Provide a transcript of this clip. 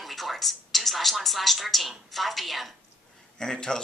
Reports, 2/1/13, 5 p.m. And it tells